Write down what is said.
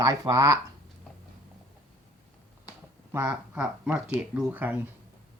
ายฟ้า มาครับมาเกะดูกัน